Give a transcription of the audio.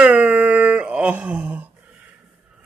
Oh.